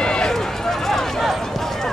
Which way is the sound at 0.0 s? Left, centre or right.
Left.